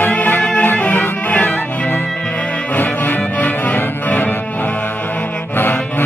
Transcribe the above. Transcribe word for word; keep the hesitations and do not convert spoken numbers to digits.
(no speech)